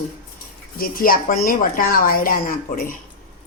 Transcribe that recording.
જેથી આપણને વટાણા વાયડા ના પડે.